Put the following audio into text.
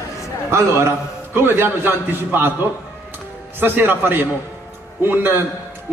Allora, come vi hanno già anticipato, stasera faremo un